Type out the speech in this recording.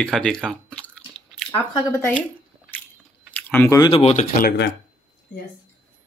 देखा देखा। आप खा के बताइए। हमको भी तो बहुत अच्छा लग रहा है। यस।